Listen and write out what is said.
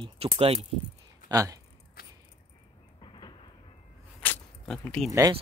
Chục cây. À, không tin đấy.